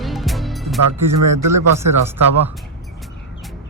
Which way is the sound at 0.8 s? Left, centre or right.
Right.